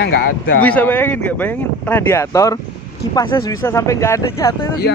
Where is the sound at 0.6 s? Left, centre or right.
Centre.